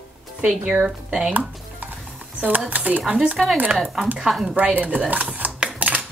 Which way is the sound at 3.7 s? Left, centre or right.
Centre.